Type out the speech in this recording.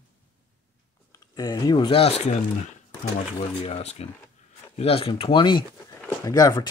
And he was asking, how much was he asking? He was asking 20. I got it for